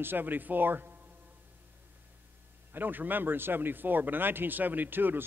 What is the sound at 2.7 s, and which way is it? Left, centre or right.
Speech, right.